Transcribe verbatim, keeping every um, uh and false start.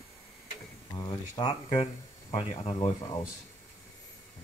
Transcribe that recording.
Wenn wir nicht starten können, fallen die anderen Läufe aus.